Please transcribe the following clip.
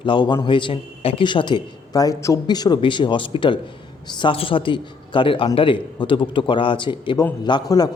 লাভবান হয়েছেন। একই সাথে প্রায় 2400-রও বেশি হসপিটাল স্বাস্থ্যসাথী কার্ডের আন্ডারে নথিভুক্ত করা আছে এবং লাখো লাখো।